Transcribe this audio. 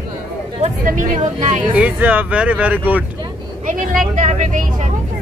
What's the meaning of nice? It's very, very good. I mean, like the abbreviation.